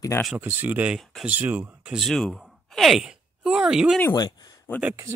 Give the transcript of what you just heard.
Happy National Kazoo Day. Kazoo. Kazoo. Hey, who are you anyway? Where'd that kazoo?